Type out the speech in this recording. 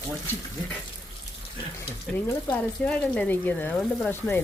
നിങ്ങൾ പരസ്യമായിട്ടല്ലേ നിൽക്കുന്നത്, അതുകൊണ്ട് പ്രശ്നമില്ല.